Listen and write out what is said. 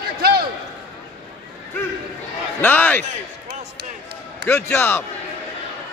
Nice. Good job.